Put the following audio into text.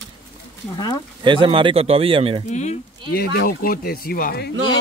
Ajá. Ese es más rico todavía, mire. Y es de jocote, sí va. No.